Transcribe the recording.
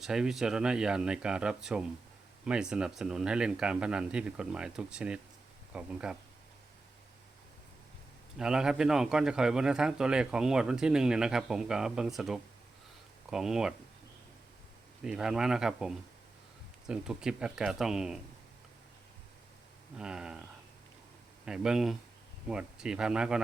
ใช้วิจารณญาณในการรับชม ไม่สนับสนุนให้เล่นการพนันที่ผิดกฎหมายทุกชนิด ขอบคุณครับ เอาละครับพี่น้องก่อนจะเข้าไปเบิ่งทั้งตัวเลขของงวดวันที่1เนี่ยนะครับ ผมก็เบิ่งสรุป ของงวด ที่ผ่านมานะครับผม ซึ่งทุกคลิปแอดกาต้อง ให้เบิ่ง งวดที่ผ่านมาก่อน